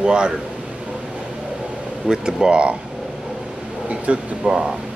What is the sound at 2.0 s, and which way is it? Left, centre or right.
Speech, centre.